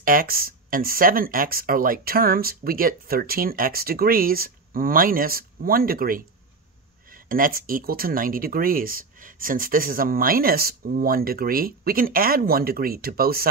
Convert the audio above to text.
X and 7x are like terms, we get 13x degrees minus 1 degree. And that's equal to 90 degrees. Since this is a minus 1 degree, we can add 1 degree to both sides.